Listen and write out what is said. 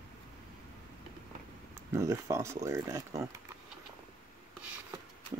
Another fossil Aerodactyl.